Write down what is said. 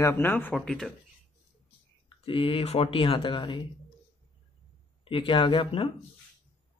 अपना 40 तक, तो ये 40 यहाँ तक आ रही है, तो ये क्या आ गया अपना?